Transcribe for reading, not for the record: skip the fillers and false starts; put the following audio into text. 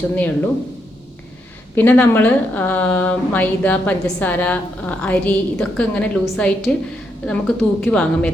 ഉള്ളൂ. പിന്നെ നമ്മൾ മൈദ, പഞ്ചസാര, അരി ഇതൊക്കെ ഇങ്ങനെ ലൂസായിട്ട് നമുക്ക് തൂക്കി വാങ്ങാം.